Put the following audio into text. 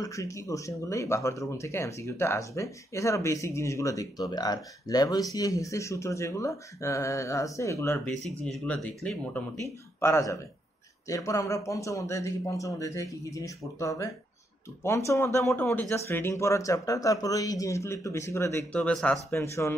Tricky কোশ্চেনগুলোই buffer দ্রবণ থেকে এমসিকিউতে আসবে। এছাড়া বেসিক জিনিসগুলো দেখতে হবে। আর ল্যাভোইসিয়ে হেসের সূত্র যেগুলো আছে এগুলোর বেসিক জিনিসগুলো দেখলেই মোটামুটি পারা যাবে। তো এরপর আমরা পঞ্চম অধ্যায় দেখি, পঞ্চম অধ্যায় থেকে কী কী জিনিস পড়তে হবে। তো পঞ্চম অধ্যায় মোটামুটি জাস্ট রিডিং পড়ার চ্যাপ্টার। তারপরে এই জিনিসগুলো একটু বেশি করে দেখতে হবে, সাসপেনশন,